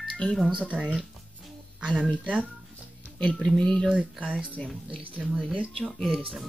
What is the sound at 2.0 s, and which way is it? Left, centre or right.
Speech, right.